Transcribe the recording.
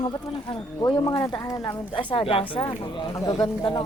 Ba't walang ano? O, yung mga nadaanan namin ay, sa Gaza. Ang gaganda ng